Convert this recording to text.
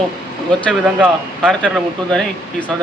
వచ్చే విధంగా కార్యాచరణ ఉంటుందని ఈ సందర్భంగా.